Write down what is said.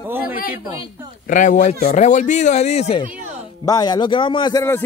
Un equipo. Revuelto, revolvido se dice. Vaya, lo que vamos a hacer es lo siguiente.